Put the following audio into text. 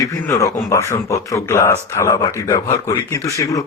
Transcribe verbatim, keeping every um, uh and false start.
বিভিন্ন রকম বাসনপত্র, গ্লাস, থালা, বাটি ব্যবহার করি, কিন্তু সেগুলো।